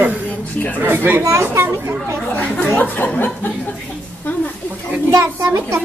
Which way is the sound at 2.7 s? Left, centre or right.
Left.